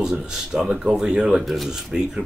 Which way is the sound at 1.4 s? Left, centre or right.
Centre.